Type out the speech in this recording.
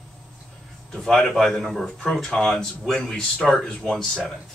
Divided by the number of protons when we start is 1/7.